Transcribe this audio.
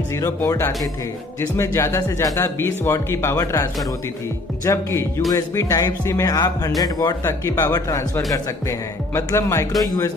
Port आते थे, जिसमें ज्यादा से ज्यादा 20 वाट की पावर ट्रांसफर होती थी, जबकि USB Type-C में आप 100 वाट तक की पावर ट्रांसफर कर सकते हैं। मतलब माइक्रो USB।